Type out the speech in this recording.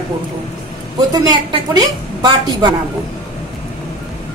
করব। প্রথমে একটা করে বাটি বানাবো।